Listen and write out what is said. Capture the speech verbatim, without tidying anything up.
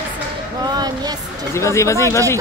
Come on, yes. Basi, basi, basi, basi.